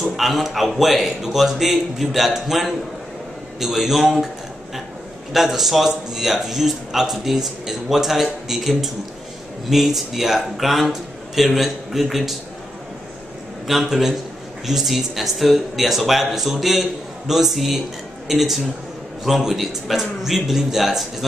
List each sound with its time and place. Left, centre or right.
0.0 s a man's voice: centre
5.3 s a man's voice: centre
13.7 s a man's voice: centre